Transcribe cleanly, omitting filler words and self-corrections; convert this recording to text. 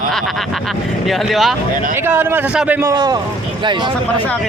Yan, di ba? Ikaw, ano masasabi mo, guys? Para sa akin,